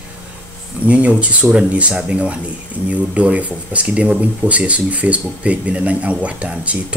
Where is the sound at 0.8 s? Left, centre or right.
Right.